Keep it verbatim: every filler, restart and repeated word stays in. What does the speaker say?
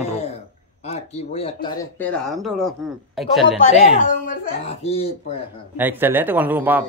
Aquí voy a estar esperándolo. Excelente. Como pareja, don Marcelo. Así pues. Excelente, cuando va.